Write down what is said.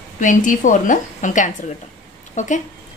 24 നമുക്ക് ആൻസർ കിട്ടും. ഓക്കെ.